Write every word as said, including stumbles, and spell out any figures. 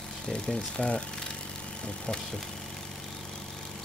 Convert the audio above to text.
Get against that. I'll pass the